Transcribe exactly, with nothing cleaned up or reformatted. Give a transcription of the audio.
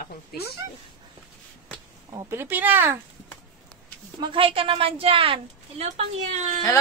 Akong tissue. Oh, Pilipina. Mag-hi ka naman dyan. Hello, Pangya. Hello.